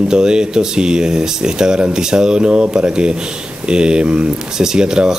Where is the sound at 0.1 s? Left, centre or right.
Centre.